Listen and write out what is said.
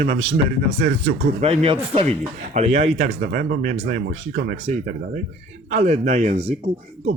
Mam szmery na sercu, kurwa, i mnie odstawili. Ale ja i tak zdawałem, bo miałem znajomości, koneksje i tak dalej, ale na języku po